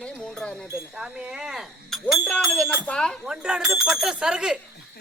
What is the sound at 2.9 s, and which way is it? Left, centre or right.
Speech, centre.